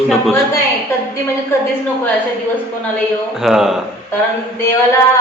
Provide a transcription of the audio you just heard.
नकोच. 100 काय, कधी म्हणजे कधीच नको असे दिवस कोणाला येऊ. कारण देवाला.